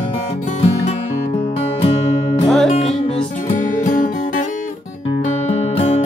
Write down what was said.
Might be mistreated.